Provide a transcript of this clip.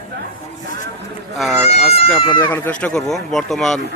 আর আজকে আপনাদের দেখানোর চেষ্টা করব বর্তমান।